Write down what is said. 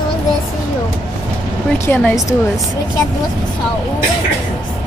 Desse jogo. Por que nós duas? Porque é duas pessoas, uma menos.